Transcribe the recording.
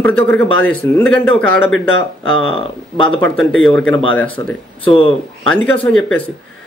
ప్రతి ఒక్కరికి బాధ వేస్తుంది. ఎందుకంటే ఒక ఆడబిడ్డ బాధపడుతుంటే ఎవరికైనా బాధ వేస్తుంది. సో అందుకోసం అని చెప్పేసి.